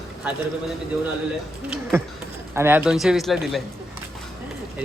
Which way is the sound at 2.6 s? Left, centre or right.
Centre.